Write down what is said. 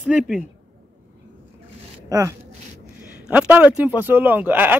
Sleeping. Ah, after waiting for so long, I.